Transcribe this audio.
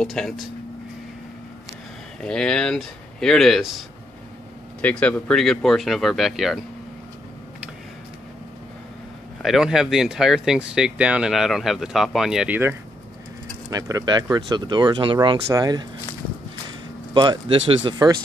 Tent. And here it is. Takes up a pretty good portion of our backyard. I don't have the entire thing staked down, and I don't have the top on yet either. And I put it backwards so the door is on the wrong side. But this was the first